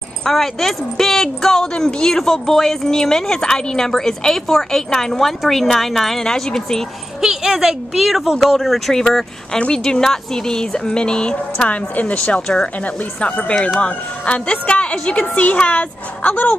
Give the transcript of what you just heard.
All right, this big, golden, beautiful boy is Newman. His ID number is A4891399, and as you can see, he is a beautiful golden retriever, and we do not see these many times in the shelter, and at least not for very long. This guy, as you can see, has a little